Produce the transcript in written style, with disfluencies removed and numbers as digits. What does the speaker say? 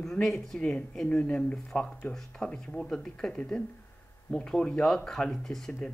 Ömrünü etkileyen en önemli faktör. Tabii ki burada dikkat edin, motor yağı kalitesidir.